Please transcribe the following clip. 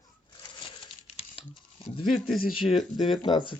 2019.